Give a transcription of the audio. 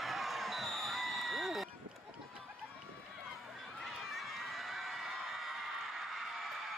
Ooh.